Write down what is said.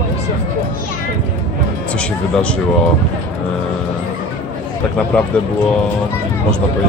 Co się wydarzyło? Tak naprawdę było, można powiedzieć,